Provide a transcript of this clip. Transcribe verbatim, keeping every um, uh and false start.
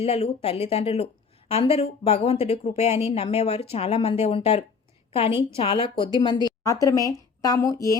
పిల్లలు, తల్లిదండ్రులు అందరూ భగవంతుడి కృపే అని నమ్మేవారు చాలామందే ఉంటారు. కానీ చాలా కొద్ది మంది మాత్రమే తాము ఏం.